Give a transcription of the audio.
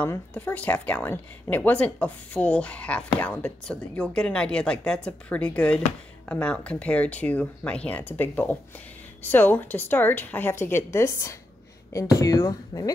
The first half gallon. And it wasn't a full half gallon, but so that you'll get an idea, like that's a pretty good amount compared to my hand. It's a big bowl. So to start, I have to get this into my